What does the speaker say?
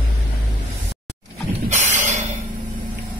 (no speech)